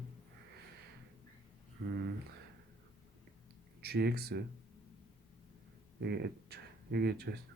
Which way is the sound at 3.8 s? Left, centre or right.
Right.